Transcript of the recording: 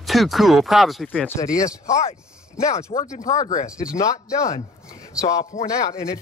Too cool privacy fence, that is. All right, now it's work in progress. It's not done. So I'll point out, and it